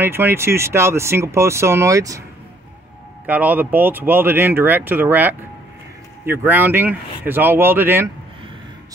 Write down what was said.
2022 style, the single post solenoids. Got all the bolts welded in direct to the rack. Your grounding is all welded in.